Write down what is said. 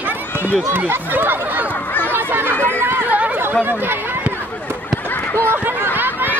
준비해, 준비해, 준비해. 가, 가, 가.